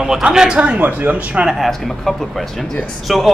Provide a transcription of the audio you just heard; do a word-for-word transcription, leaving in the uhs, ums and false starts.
I'm not telling him what to do. I'm just trying to ask him a couple of questions. Yes. So.